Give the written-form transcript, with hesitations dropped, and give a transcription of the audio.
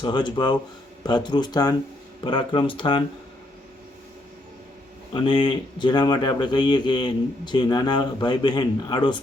સહજ ભાવ, ભાતૃસ્થાન, પરાક્રમ સ્થાન અને જેના માટે આપણે કહીએ કે જે નાના ભાઈ બહેન આડોશ.